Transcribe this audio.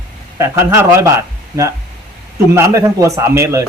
8,500 บาทนะ จุ่มน้ำได้ทั้งตัว 3 เมตรเลย